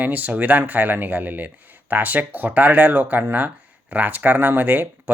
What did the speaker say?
आणि संविधान खायला निघालेले आहेत. तर असे खोटारड्या लोकांना राजकारणामध्ये.